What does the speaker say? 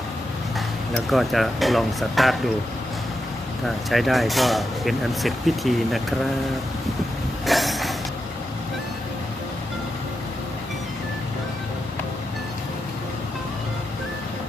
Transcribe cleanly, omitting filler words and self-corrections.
แล้วก็จะลองสตาร์ทดู ถ้าใช้ได้ก็เป็นอันเสร็จพิธีนะครับ